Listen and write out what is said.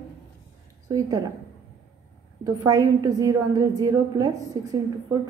So ಈ ಥರ ಇದು 5 ಇಂಟು 0 ಅಂದರೆ 0 plus 6 into 4.